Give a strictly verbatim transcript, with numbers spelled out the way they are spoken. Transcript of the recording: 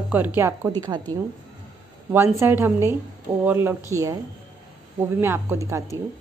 करके आपको दिखाती हूँ। वन साइड हमने ओवरलॉक किया है, वो भी मैं आपको दिखाती हूँ।